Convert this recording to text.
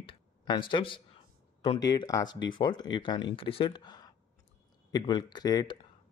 And steps 28 as default. You can increase it. It will create